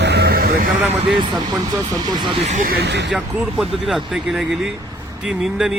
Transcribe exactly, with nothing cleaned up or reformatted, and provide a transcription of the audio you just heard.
प्रकरणामध्ये सरपंच संतोषराव देशमुख यांची ज्या क्रूर पद्धतीने हत्या केल्या गेली ती निंदनीय.